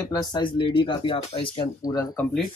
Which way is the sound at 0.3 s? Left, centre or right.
Centre.